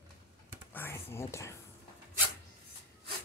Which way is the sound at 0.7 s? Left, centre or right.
Centre.